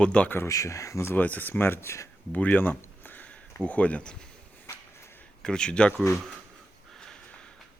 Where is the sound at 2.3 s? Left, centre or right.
Left.